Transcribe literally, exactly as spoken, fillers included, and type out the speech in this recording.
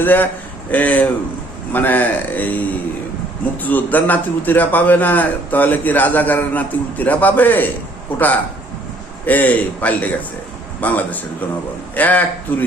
যে এ, মানে এই মুক্তিযোদ্ধার নাতিপুতিরা পাবে না, তাহলে কি রাজাকারের নাতিপুতিরা পাবে? ওটা এই পাল্টে গেছে বাংলাদেশের জনগণ এক তুরি।